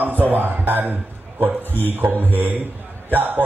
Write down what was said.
สว่างการกดขี่ข่มเหงจะ